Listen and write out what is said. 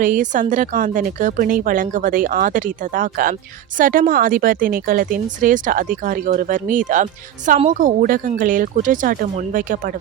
சந்திரகாந்தனுக்கு பிணை வழங்குவதை ஆதரித்ததாக சட்டமா அதிபர் திணைக்களத்தின் சிரேஷ்ட அதிகாரி ஒருவர் மீது சமூக ஊடகங்களில் குற்றச்சாட்டு முன்வைக்கப்படுவது.